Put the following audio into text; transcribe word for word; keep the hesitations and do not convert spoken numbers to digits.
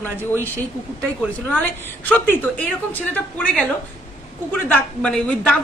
না যে ওই সেই কুকুরটাই করেছিল। নাহলে সত্যিই তো এইরকম ছেলেটা পড়ে গেল, কুকুরের দাঁত মানে ওই দাঁত।